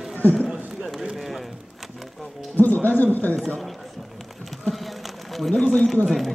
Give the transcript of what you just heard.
どうぞ、大丈夫みたいですよ。もう根こそぎ言ってください。